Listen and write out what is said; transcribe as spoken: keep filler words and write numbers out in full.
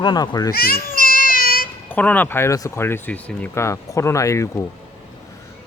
코로나 걸릴 수, 코로나 바이러스 걸릴 수 있으니까 코로나 십구.